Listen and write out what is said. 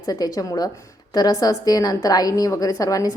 त्याच्यामुळं. तर असं असते. नंतर आईनी वगैरे सर्वांनी.